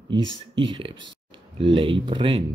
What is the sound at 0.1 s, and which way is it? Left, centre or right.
Speech, right.